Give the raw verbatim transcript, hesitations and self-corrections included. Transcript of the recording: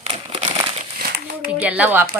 ಈಗೆಲ್ಲ ವಾಪಸ್.